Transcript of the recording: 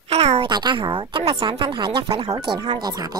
Hello，大家好，今日想分享一款好健康嘅茶俾。